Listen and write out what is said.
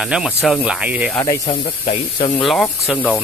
Nếu mà sơn lại thì ở đây sơn rất kỹ, sơn lót, sơn đồ.